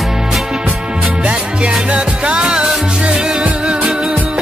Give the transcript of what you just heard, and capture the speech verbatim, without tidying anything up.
That cannot come true.